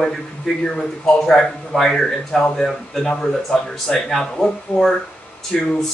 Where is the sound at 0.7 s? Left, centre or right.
Centre.